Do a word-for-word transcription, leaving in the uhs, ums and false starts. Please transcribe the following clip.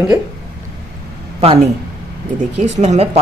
पानी। ये देखिए, इसमें हमें।